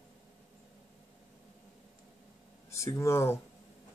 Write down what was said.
Сигнал.